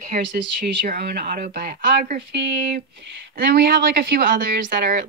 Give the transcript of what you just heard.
Here's his choose your own autobiography. And then we have like a few others that are